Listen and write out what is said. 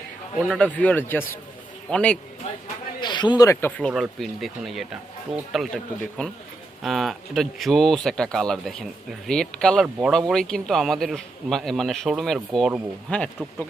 ওড়নাটা viewer just অনেক সুন্দর একটা ফ্লোরাল প্রিন্ট। দেখুন এই এটা টোটালটা একটু দেখুন, এটা জোস একটা কালার দেখেন, রেড কালার বরাবরই কিন্তু আমাদের মানে শোরুমের গর্ব। হ্যাঁ, টুকটুক।